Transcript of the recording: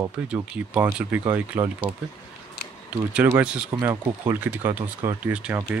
है जो कि 5 रुपये का एक लॉलीपॉप है। तो चलो गाइस इसको मैं आपको खोल के दिखाता हूँ उसका टेस्ट यहाँ पे।